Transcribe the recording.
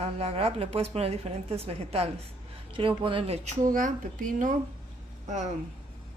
La wrap le puedes poner diferentes vegetales. Yo le voy a poner lechuga, pepino,